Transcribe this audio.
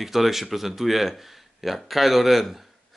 Wiktorek się prezentuje jak Kylo Ren.